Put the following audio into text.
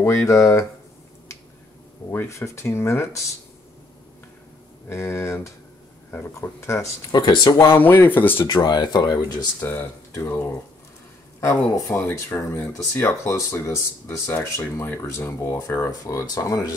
Wait 15 minutes and have a quick test. Okay, so while I'm waiting for this to dry, I thought I would just do a little have a little fun experiment to see how closely this actually might resemble a ferrofluid. So I'm going to